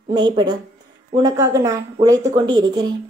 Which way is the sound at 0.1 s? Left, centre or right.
Centre.